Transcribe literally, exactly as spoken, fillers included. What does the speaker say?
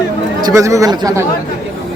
চিপা চিপি। চিপা।